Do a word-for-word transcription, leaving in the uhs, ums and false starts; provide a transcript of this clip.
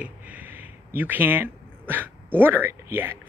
You can't order it yet.